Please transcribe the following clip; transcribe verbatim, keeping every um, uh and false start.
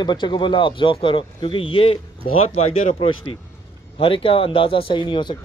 बच्चों को बोला ऑब्जर्व करो, क्योंकि ये बहुत वाइडर अप्रोच थी, हर एक का अंदाज़ा सही नहीं हो सकता।